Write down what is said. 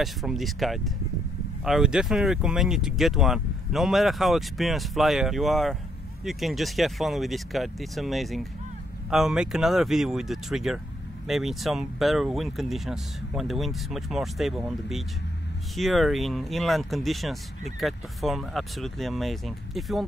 From this kite. I would definitely recommend you to get one. No matter how experienced flyer you are, you can just have fun with this kite. It's amazing. I will make another video with the Triigger, maybe in some better wind conditions, when the wind is much more stable on the beach. Here in inland conditions, the kite performed absolutely amazing. If you want